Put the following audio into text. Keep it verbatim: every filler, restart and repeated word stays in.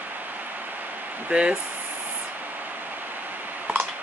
This.